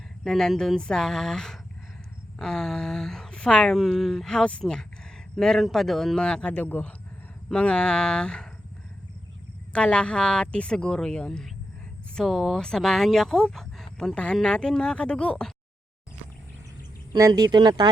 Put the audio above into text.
Na nandun sa farm house niya. Meron pa doon, mga kadugo. Mga kalahati siguro yon. So, samahan niyo ako. Puntahan natin, mga kadugo. Nandito na tayo.